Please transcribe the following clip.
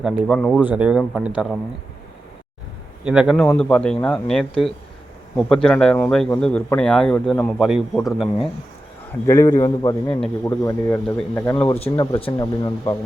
கண்டிப்பாக 100% பண்ணி தர்றோமுங்க. இந்த கன்று வந்து பார்த்திங்கன்னா நேற்று 32,000 ரூபாய்க்கு வந்து விற்பனை ஆகிவிட்டு நம்ம பதிவு போட்டிருந்தோமுங்க. டெலிவரி வந்து பார்த்திங்கன்னா இன்றைக்கி கொடுக்க வேண்டியதாக இருந்தது. இந்த கன்றில் ஒரு சின்ன பிரச்சனை அப்படின்னு வந்து பார்க்கும்போது.